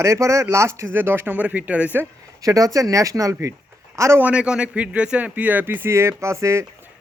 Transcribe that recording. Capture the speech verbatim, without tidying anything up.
আর এরপরে লাস্ট যে দশ নম্বরের ফিডটা রয়েছে সেটা হচ্ছে ন্যাশনাল ফিড। আরও অনেক অনেক ফিড রয়েছে, পিসিএফ আছে।